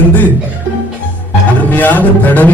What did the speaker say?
அருமையாக தடவி.